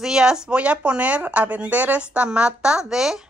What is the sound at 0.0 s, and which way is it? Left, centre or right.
A woman's voice, centre.